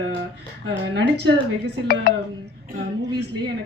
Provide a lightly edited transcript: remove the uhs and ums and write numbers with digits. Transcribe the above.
நடித்த வெகு சில மூவிஸ்லேயே எனக்கு.